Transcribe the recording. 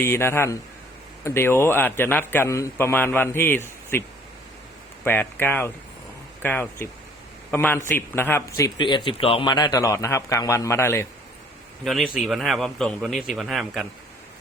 ดีนะท่าน เดี๋ยวอาจจะนัดกันประมาณวันที่18 9 9 10ประมาณ10นะครับ10 11 12มาได้ตลอดนะครับ กลางวันมาได้เลย ตัวนี้4,500พร้อมส่งตัวนี้4,500เหมือนกัน